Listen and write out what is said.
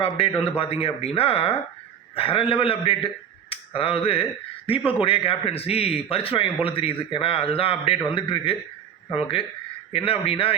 Update வந்து பார்த்தீங்க அப்படின்னா வேற லெவல் அப்டேட்டு. அதாவது தீபக்குடைய கேப்டன்சி பறிச்சுவாங்க போல தெரியுது. ஏன்னா அதுதான் அப்டேட் வந்துட்டுருக்கு நமக்கு. என்ன அப்படின்னா,